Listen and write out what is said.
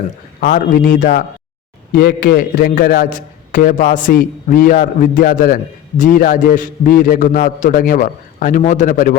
R Vineetha, AK Rangaraj, K Bhasi, VR Vidyadharan, G Rajesh, B Raghunath തുടങ്ങിയവർ അനുമോദന പരിപാടി.